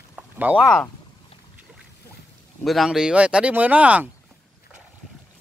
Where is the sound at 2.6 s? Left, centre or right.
Centre.